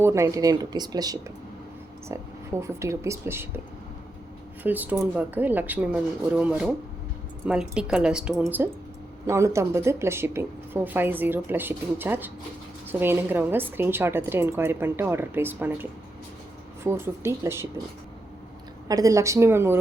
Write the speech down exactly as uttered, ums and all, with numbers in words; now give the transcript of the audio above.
Four ninety nine rupees plus shipping. Sorry, four fifty rupees plus shipping. Full stone work, Lakshmi Amman உருவம் வரும். Multi colour stones, நானூற்றம்பது plus shipping, four five zero plus shipping charge. So வேணுங்கிறவங்க screenshot எடுத்துகிட்டு enquiry பண்ணிட்டு order place பண்ணிக்கலாம். Four fifty plus shipping. அடுத்து லக்ஷ்மி அம்மன்.